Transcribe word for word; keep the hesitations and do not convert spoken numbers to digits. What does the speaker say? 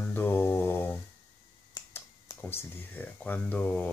Quando, come si dice? Quando.